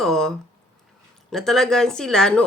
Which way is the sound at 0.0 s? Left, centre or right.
Centre.